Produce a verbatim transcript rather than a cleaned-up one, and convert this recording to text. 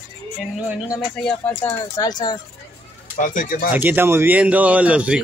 En, en una mesa ya falta salsa. Salsa y qué más. Aquí estamos viendo los frijoles.